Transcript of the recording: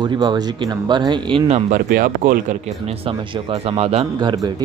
अघोरी बाबा जी की नंबर है। इन नंबर पे आप कॉल करके अपने समस्याओं का समाधान घर बैठे।